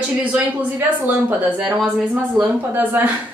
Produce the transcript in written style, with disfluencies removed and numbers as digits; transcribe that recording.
Utilizou inclusive as lâmpadas, eram as mesmas lâmpadas.